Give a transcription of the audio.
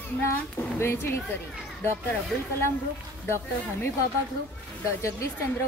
વહેંચણી કરી. Doctor Abdul Kalam group, doctor Homi Bhabha group, Jagdish Chandra.